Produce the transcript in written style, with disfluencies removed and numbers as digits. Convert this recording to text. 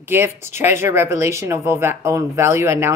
Gift, treasure, revelation of own value, and now.